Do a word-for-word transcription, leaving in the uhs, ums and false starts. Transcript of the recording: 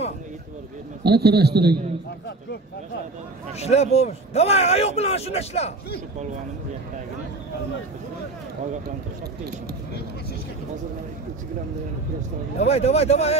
E'tibor bermasdan Mana kurashtiring. Ishla bobish. Давай, oyoq bilan shuni ishla. Shu polvonimiz yaktagini almashtirsa, ogohlantirish olib kelishi mumkin. Давай, давай, давай.